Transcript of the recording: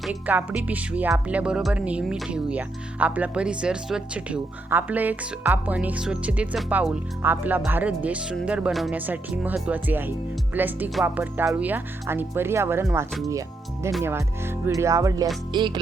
एक कापडी पिशवी आपल्याबरोबर नेहमी ठेवूया. आपला परिसर स्वच्छ ठेवू. आपण एक स्वच्छतेचं पाऊल आपला भारत देश सुंदर बनवण्यासाठी महत्त्वाचे आहे. प्लॅस्टिक वापर टाळूया आणि पर्यावरण वाचवूया. धन्यवाद. व्हिडिओ आवडल्यास एक.